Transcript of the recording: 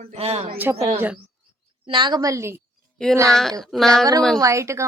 చెప్పండి. నాగమల్లి. ఇది నాగమల్లి. వైట్ గా.